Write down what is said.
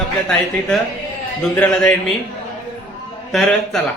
आपल्या ताईच्या इथं दुंदऱ्याला जाईन मी. तर चला.